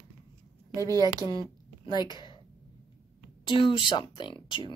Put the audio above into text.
Maybe I can, like, do something to